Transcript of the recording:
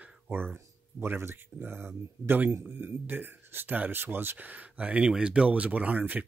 or whatever the billing status was. Anyways, bill was about $150.